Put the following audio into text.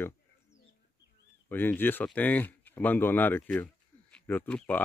Hoje em dia só tem abandonado aqui, ó. Virou tudo parque.